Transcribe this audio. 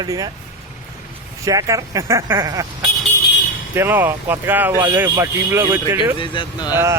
శేఖర్ తిను కొత్తగా మా టీంలోకి వచ్చాడు.